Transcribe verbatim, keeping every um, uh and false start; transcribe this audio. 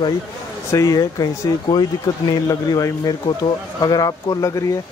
भाई सही है, कहीं से कोई दिक्कत नहीं लग रही भाई मेरे को तो। अगर आपको लग रही है।